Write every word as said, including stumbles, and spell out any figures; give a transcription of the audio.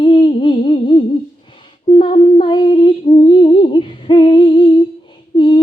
Нам найрідніший.